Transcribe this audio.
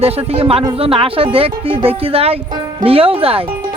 দেশে থেকে মানুষজন আসে দেখতে, দেখে যায়, নিয়েও যায়।